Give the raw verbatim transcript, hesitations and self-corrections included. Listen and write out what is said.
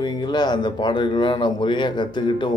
அந்த பாடல்கள்லாம் நான் முறையாக கற்றுக்கிட்டு.